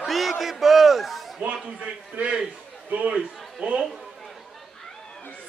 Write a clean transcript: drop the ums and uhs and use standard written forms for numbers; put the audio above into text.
Big Bus. Motos em 3, 2, 1.